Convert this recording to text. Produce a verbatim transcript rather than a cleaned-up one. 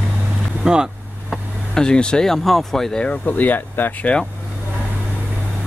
Right, as you can see, I'm halfway there. I've got the dash out.